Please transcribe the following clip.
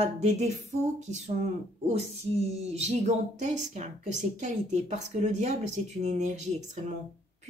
Des défauts qui sont aussi gigantesques que ses qualités, parce que le diable, c'est une énergie extrêmement